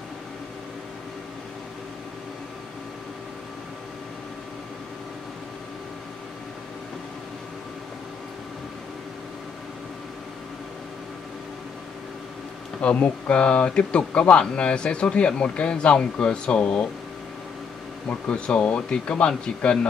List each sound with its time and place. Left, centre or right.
12.8 s speech: left
18.3 s speech: left